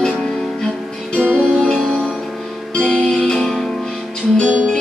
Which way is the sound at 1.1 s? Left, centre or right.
Left.